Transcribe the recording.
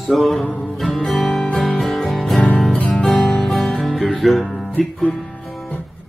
Ça que je t'écoute.